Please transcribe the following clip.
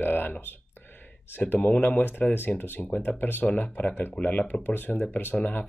Ciudadanos. Se tomó una muestra de 150 personas para calcular la proporción de personas.